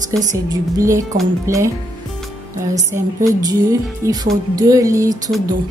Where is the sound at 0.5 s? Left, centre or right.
Centre.